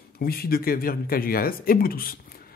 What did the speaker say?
Wi-Fi 2,4 GHz et Bluetooth.